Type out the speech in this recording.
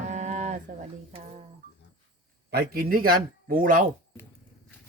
สวัสดีค่ะ ไปกินด้วยกันปูเรา